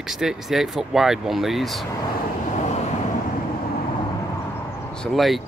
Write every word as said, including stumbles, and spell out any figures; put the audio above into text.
It's the eight foot wide one, these. It's a late.